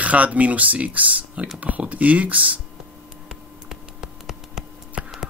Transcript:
1 מינוס x, רגע, פחות x.